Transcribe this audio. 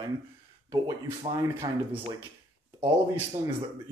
But what you find kind of is like all these things that